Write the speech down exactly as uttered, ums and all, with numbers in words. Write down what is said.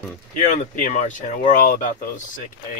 Here on the P M R channel, we're all about those sick